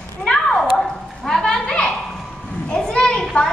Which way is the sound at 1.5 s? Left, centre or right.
Centre.